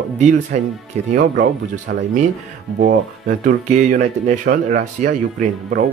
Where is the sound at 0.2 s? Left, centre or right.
Right.